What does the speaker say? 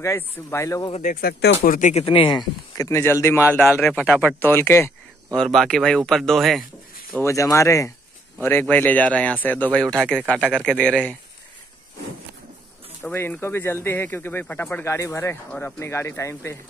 Guys भाई लोगों को देख सकते हो फुर्ती कितनी है, कितनी जल्दी माल डाल रहे फटाफट तोल के। और बाकी भाई ऊपर दो है तो वो जमा रहे और एक भाई ले जा रहा है यहाँ से, दो भाई उठा के काटा करके दे रहे हैं। तो भाई इनको भी जल्दी है क्योंकि भाई फटाफट गाड़ी भरे और अपनी गाड़ी टाइम पे।